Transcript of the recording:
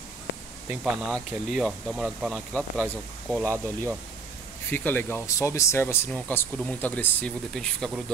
Tem panaque ali, ó. Dá uma olhada no panaque lá atrás, ó. Colado ali, ó. Fica legal. Só observa se não é um cascudo muito agressivo. De repente fica grudando.